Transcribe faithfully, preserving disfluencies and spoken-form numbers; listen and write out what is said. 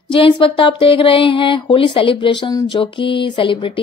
जी, इस वक्त आप देख रहे हैं होली सेलिब्रेशन, जो कि सेलिब्रिटी।